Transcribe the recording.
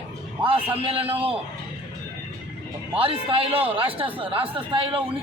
మహాసమ్మేళనము భారీ స్థాయిలో రాష్ట్ర స్థాయిలో.